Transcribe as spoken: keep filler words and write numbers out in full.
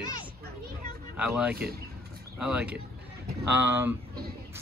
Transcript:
I like it. I like it. Um,